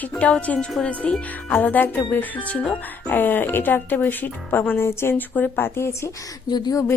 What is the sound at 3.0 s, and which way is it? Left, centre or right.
Speech, left.